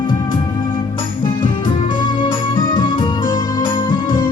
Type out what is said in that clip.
(no speech)